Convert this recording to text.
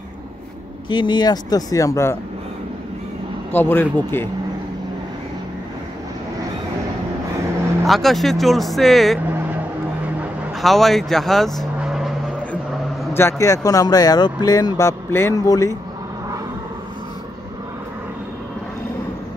কি নিয়ে আসতেছি আমরা কবরের বুকে? আকাশে চলছে হাওয়াই জাহাজ, যাকে এখন আমরা এরোপ্লেন বা প্লেন বলি।